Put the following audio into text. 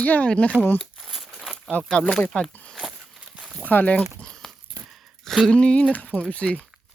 ยากนะครับผม เอากลับลงไปผัด ค่าแรง คืนนี้นะครับผม FC.